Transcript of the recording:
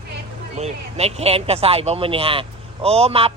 มือในแขนกระใส่บ่มื้อนี้ฮะ โอ้ มา